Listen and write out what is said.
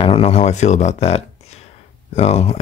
I don't know how I feel about that. Oh,